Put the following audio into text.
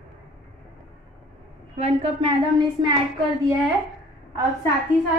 1 cup मैदा हमने इसमें add कर दिया है। अब साथ ही साथ।